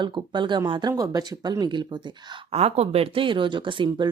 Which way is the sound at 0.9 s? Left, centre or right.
Right.